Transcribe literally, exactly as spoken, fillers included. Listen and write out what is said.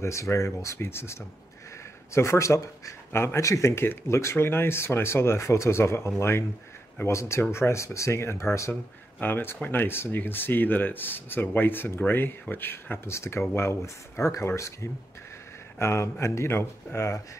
This variable speed system. So first up, um, I actually think it looks really nice. When I saw the photos of it online, I wasn't too impressed, but seeing it in person, um, it's quite nice. And you can see that it's sort of white and gray, which happens to go well with our color scheme. Um, and you know, uh,